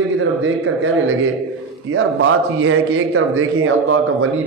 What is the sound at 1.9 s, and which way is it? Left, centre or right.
A man's voice, right.